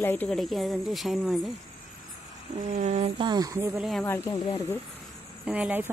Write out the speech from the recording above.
Light கிடைக்கும், அது வந்து ஷைன் பண்ணுது. தான். அதே போல் என் வாழ்க்கையும் அப்படி தான் இருக்குது. என் லைஃப்.